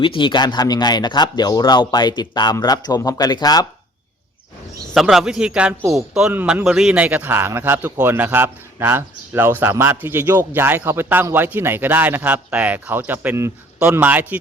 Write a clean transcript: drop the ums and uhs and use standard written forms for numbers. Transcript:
วิธีการทำยังไงนะครับ เดี๋ยวเราไปติดตามรับชมพร้อมกันเลยครับ สำหรับวิธีการปลูกต้นมัลเบอรี่ในกระถางนะครับ ทุกคนนะครับนะเราสามารถที่จะโยกย้ายเขาไปตั้งไว้ที่ไหนก็ได้นะครับ แต่เขาจะเป็นต้นไม้ที่